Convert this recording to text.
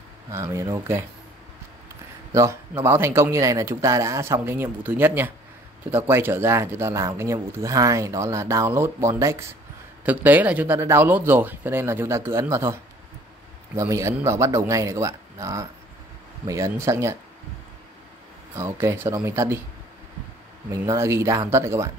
Mình ấn ok. Rồi, nó báo thành công như này là chúng ta đã xong cái nhiệm vụ thứ nhất nha. Chúng ta quay trở ra, chúng ta làm cái nhiệm vụ thứ hai, đó là download Bondex. Thực tế là chúng ta đã download rồi, cho nên là chúng ta cứ ấn vào thôi. Và mình ấn vào bắt đầu ngay này các bạn. Đó. Mình ấn xác nhận. Ok, sau đó mình tắt đi. Mình nó đã ghi đã hoàn tất rồi các bạn.